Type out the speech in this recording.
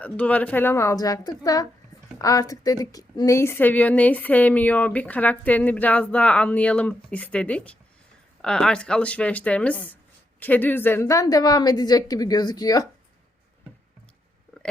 Duvarı falan alacaktık da artık dedik neyi seviyor, neyi sevmiyor, bir karakterini biraz daha anlayalım istedik. Artık alışverişlerimiz kedi üzerinden devam edecek gibi gözüküyor.